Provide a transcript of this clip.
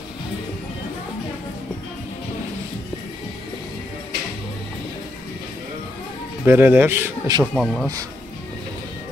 Bereler, eşofmanlar.